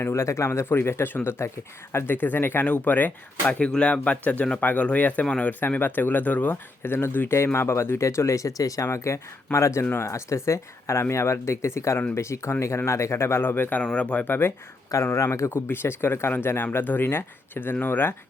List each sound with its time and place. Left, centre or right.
0.0 s speech: left
3.4 s speech: centre
5.2 s speech: centre
5.5 s speech: left
15.0 s speech: left